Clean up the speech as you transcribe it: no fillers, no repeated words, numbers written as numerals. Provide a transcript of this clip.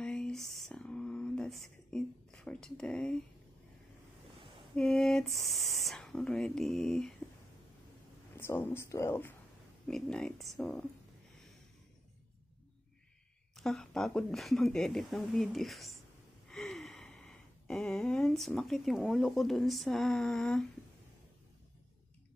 Guys, that's it for today. It's almost 12 midnight, so kakapagod mag-edit ng videos. And sumakit yung ulo ko dun sa